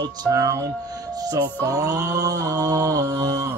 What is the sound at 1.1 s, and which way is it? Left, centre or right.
Mantra, right.